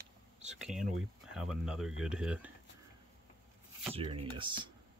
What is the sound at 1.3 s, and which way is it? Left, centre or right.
Speech, centre.